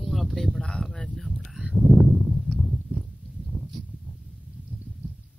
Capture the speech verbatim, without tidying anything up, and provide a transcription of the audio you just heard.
अपने बड़ा ना बड़ा।